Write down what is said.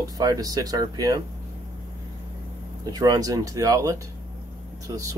5 to 6 RPM, which runs into the outlet to the